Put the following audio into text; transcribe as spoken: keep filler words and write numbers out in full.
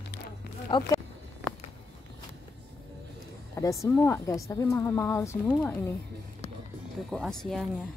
Oke. Ada semua guys, tapi mahal-mahal semua ini toko Asianya.